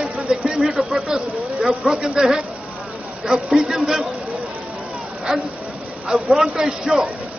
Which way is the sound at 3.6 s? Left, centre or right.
Centre.